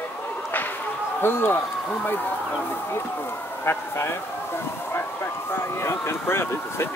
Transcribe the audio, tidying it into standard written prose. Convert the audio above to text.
Who made the kit for Factory 5? Factory 5, yeah. Yeah, I'm kind of proud. It's a